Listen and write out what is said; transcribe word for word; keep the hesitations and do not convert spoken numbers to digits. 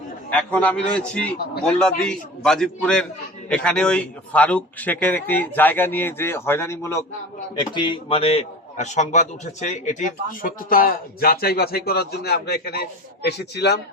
এখন আমি রয়েছি মোল্লাদি বাজিতপুরের এখানে ওই ফারুক শেখের একটি জায়গা নিয়ে যে হয়রানিমূলক একটি মানে সংবাদ উঠেছে, এটির সত্যতা যাচাই বাছাই করার জন্য আমরা এখানে এসেছিলাম।